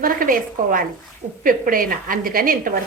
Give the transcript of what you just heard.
వరకు వేసుకోవాలి ఉప్పు ఎప్పుడైనా, అందుకని ఇంతవరకు.